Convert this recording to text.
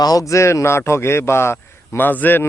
গ্রাহক যে না ঠকে বা মাছ যে।